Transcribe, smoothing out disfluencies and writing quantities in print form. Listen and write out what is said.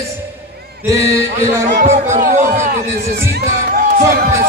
Del aeropuerto de Rioja que necesita su ampliación.